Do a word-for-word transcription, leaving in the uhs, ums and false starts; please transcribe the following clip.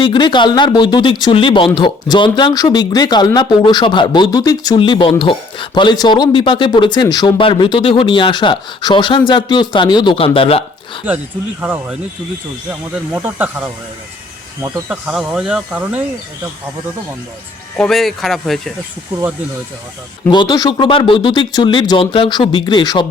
বিগড়ে কালনার বৈদ্যুতিক চুল্লি বন্ধ। যন্ত্রাংশ বিগড়ে কালনা পৌরসভার বৈদ্যুতিক চুল্লি বন্ধ। ফলে চরম বিপাকে পড়েছেন সোমবার মৃতদেহ নিয়ে আসা শ্মশান যাত্রী ও স্থানীয় দোকানদাররা। ঠিক আছে, চুল্লি খারাপ হয়নি, চুল্লি চলছে। আমাদের মোটরটা খারাপ হয়ে গেছে। মোটরটা খারাপ হয়ে যাওয়ার কারণেই এটা আপাতত বন্ধ আছে। কবে খারাপ হয়েছে? এটা শুক্রবার দিন হয়েছে হঠাৎ। গত শুক্রবার বৈদ্যুতিক চুল্লির যন্ত্রাংশ বিগড়ে শব্দ।